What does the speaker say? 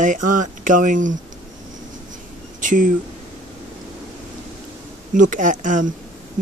They aren't going to look at.